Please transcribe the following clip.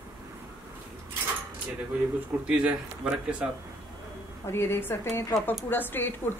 ये देखो, ये कुछ कुर्तीज है वर्क के साथ। और ये देख सकते हैं प्रॉपर पूरा स्ट्रेट कुर्ती।